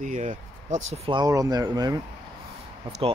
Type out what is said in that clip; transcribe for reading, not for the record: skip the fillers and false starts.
That's the flower on there at the moment. I've got